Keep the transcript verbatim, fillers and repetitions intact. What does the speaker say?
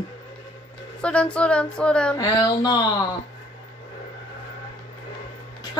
Slow down, slow down, slow down. Hell no.